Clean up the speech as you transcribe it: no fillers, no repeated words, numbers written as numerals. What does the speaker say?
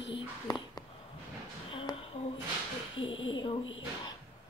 E V R O E E O E R.